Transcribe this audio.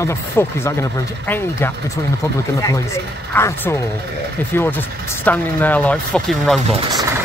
How the fuck is that going to bridge any gap between the public and the police at all if you're just standing there like fucking robots?